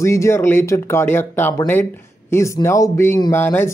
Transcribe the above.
Procedure-related cardiac tamponade is now being managed.